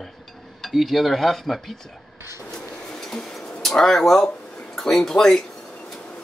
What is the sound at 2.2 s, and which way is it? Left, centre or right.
Printer, right.